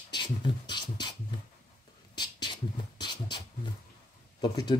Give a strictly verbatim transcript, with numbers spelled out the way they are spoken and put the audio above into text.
طب كنت.